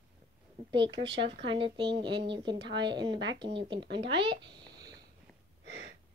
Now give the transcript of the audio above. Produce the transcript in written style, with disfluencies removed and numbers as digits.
Baker Chef kind of thing, and you can tie it in the back and you can untie it.